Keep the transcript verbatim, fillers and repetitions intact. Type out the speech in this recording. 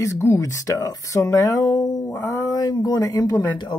It's good stuff. So now I'm going to implement a